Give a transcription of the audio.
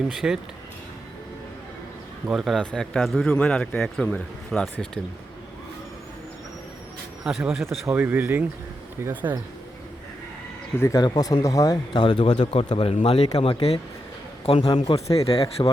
Shade ঘর করা আছে, একটা দুই রুমের আর একটা এক রুমের ফ্ল্যাট সিস্টেম। আশেপাশে তো সবই বিল্ডিং, ঠিক আছে। যদি কারো পছন্দ হয় তাহলে যোগাযোগ করতে পারেন। মালিক আমাকে কনফার্ম করছে এটা 100।